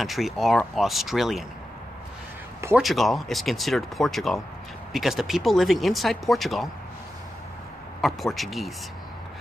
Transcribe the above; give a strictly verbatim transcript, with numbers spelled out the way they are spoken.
Country are Australian. Portugal is considered Portugal because the people living inside Portugal are Portuguese.